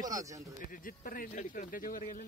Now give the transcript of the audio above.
जिथपर्यंत त्याच्यावर गेले.